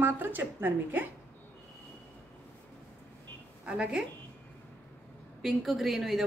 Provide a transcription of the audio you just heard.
మాత్రం చెప్తున్నాను మీకే. అలాగే పింక్ గ్రీన్ ఇది.